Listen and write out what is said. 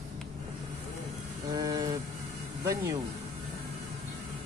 Данил.